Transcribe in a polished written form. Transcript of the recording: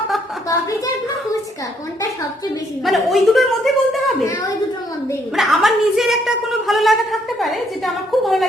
পাপড়ি চাট না ফুচকা, কোনটা সবচেয়ে বেশি? মানে ওই দুটোর মধ্যে বলতে হবে? হ্যাঁ, ওই দুটোর মধ্যেই। মানে আমার নিজের একটা কোনো ভালো লাগা থাকতে পারে যেটা আমার খুব ভালো লাগে।